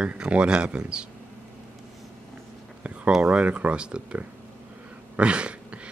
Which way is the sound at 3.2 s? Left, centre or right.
Right.